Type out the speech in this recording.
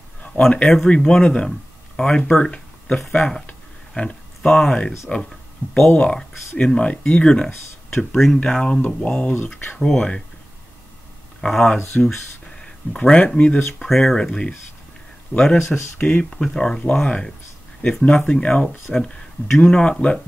On every one of them I burnt the fat and thighs of bullocks in my eagerness to bring down the walls of Troy. Ah, Zeus, grant me this prayer at least. Let us escape with our lives, if nothing else, and do not let